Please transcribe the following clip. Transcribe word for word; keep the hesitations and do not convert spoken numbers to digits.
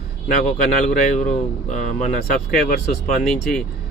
నాకు ఒక నలుగురు ఐదుగురు మన సబ్స్క్రైబర్స్ స్పందించి.